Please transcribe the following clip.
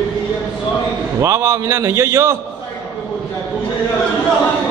वाह वाह मिलन, यो यो।